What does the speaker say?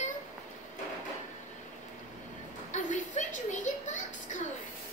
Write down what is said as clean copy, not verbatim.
A refrigerated boxcar.